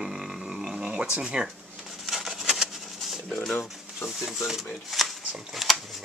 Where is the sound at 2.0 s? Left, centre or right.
Centre.